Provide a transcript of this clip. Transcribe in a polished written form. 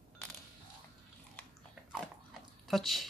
터치.